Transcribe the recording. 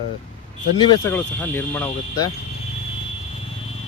ಸನ್ನಿವೇಶಗಳು ಸಹ ನಿರ್ಮಾಣವಾಗುತ್ತೆ.